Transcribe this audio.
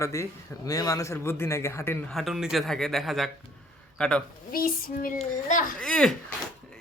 মেয়ে মানুষের বুদ্ধি নাকি হাঁটুর নিচে থাকে, দেখা যাক, কাটো। বিসমিল্লাহ। ইহ!